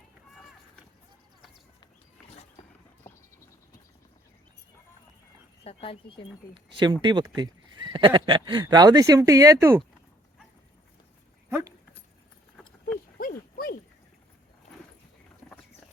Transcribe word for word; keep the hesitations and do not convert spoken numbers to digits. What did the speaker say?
सकाळची शिमटी. शिमटी बघते. राहू दे शिमटी, ये तू. उई, उई, उई.